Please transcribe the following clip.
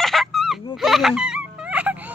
Huwag mo kainin.